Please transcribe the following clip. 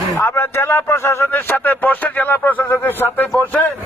আমরা জেলা প্রশাসনের সাথে বসে।